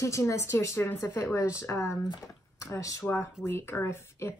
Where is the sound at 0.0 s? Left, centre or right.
Left.